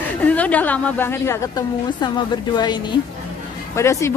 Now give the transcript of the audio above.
Itu udah lama banget nggak ketemu sama berdua ini. Pada sibuk.